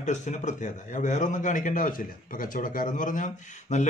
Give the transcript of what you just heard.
ഡ്രസ്സിന് പ്രത്യേകത. അയാൾ വേറെ ഒന്നും കാണിക്കേണ്ട ആവശ്യമില്ല. ഇപ്പം കച്ചവടക്കാരെന്ന് പറഞ്ഞാൽ നല്ല